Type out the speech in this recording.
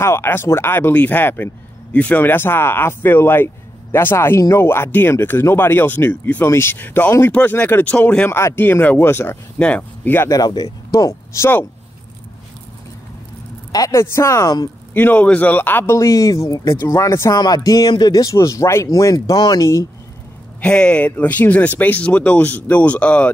That's what I believe happened. You feel me? That's how I feel like, that's how he know I DM'd her, because nobody else knew. You feel me? The only person that could have told him I DM'd her was her. Now, we got that out there. Boom. So, at the time, you know, it was, I believe, around the time I DM'd her, this was right when Bonnie had, like, she was in the spaces with those.